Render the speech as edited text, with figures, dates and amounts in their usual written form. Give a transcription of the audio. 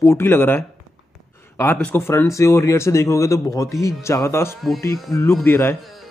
Sporty लग रहा है। आप इसको फ्रंट से और रियर से देखोगे तो बहुत ही ज़्यादा स्पोर्टी लुक दे रहा है।